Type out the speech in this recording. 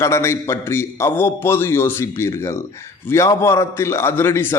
கடனை பற்றி அவ்வப்போது யோசிப்பீர்கள். வியாபாரத்தில் அதிரடி.